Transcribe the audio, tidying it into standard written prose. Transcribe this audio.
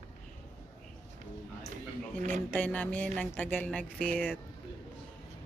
Hinintay namin ang tagal nag-fit.